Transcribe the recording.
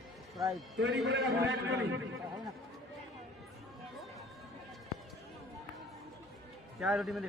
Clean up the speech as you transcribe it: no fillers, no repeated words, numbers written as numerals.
প্রায় তৈরি করে রাখুন এক্ষুনি। চার।